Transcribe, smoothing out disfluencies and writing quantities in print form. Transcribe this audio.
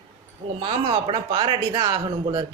உங்கள் மாமா அப்பனா பாராட்டி தான் ஆகணும் போல இருக்கு.